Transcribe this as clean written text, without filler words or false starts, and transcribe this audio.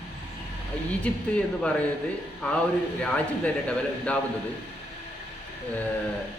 Egypt എന്ന് പറയുന്നത് ആ ഒരു രാജ്യം തന്നെ ഉണ്ടാകുന്നത്.